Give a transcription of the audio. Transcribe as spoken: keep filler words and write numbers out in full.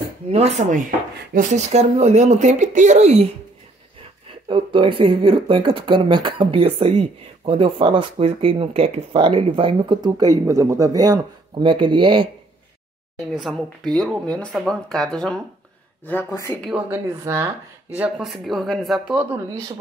Nossa, mãe, vocês ficaram me olhando o tempo inteiro aí. Eu tô, vocês viram o Tonho catucando minha cabeça aí. Quando eu falo as coisas que ele não quer que fale, ele vai e me cutuca aí, meus amores. Tá vendo como é que ele é? Meus amor, pelo menos essa bancada já, já consegui organizar. E já consegui organizar todo o lixo.